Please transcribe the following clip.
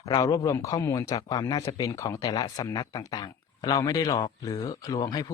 เรารวบรวมข้อมูลจากความน่าจะเป็นของแต่ละสำนักต่างๆ เราไม่ได้หลอกหรือลวงให้ผู้